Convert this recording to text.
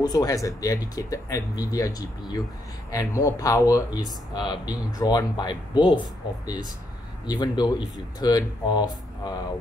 Also has a dedicated NVIDIA GPU, and more power is being drawn by both of these, even though if you turn off